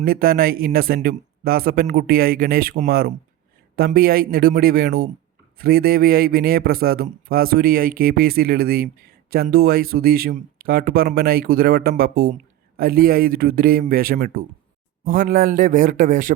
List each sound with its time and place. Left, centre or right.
0.0 s speech: right